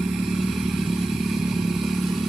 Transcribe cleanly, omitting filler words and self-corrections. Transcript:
(no speech)